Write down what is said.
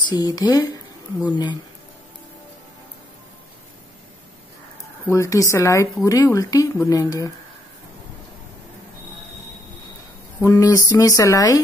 सीधे बुनेंगे। उल्टी सिलाई पूरी उल्टी बुनेंगे। 19वीं सिलाई।